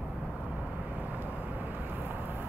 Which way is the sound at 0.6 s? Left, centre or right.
Right.